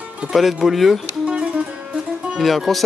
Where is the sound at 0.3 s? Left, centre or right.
Centre.